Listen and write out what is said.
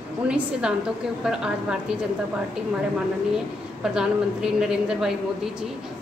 उन्हीं सिद्धांतों के ऊपर आज भारतीय जनता पार्टी हमारे माननीय प्रधानमंत्री नरेंद्र भाई मोदी जी।